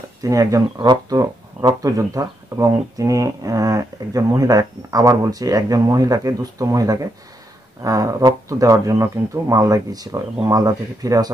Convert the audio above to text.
তিনি একজন রক্তযোদ্ধা এবং তিনি একজন মহিলা, আবার বলছি, একজন মহিলাকে, দুস্থ মহিলাকে রক্ত দেওয়ার জন্য কিন্তু মালদা গিয়েছিল এবং মালদা থেকে ফিরে আসার।